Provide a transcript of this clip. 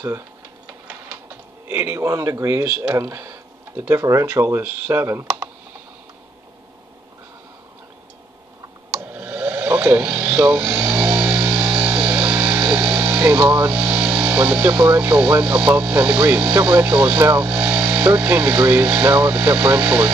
To 81 degrees, and the differential is 7. Okay, so it came on when the differential went above 10 degrees. The differential is now 13 degrees. Now the differential is